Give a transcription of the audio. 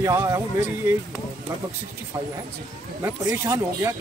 यहाँ आया हूँ, मेरी एज लगभग 65 है। मैं परेशान हो गया।